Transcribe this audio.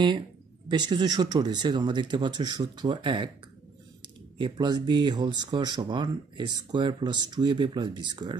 বেশ কিছু সূত্র রয়েছে, তোমরা দেখতে পাচ্ছ। সূত্র 1, a plus b whole square সমান a square plus 2ab plus b square।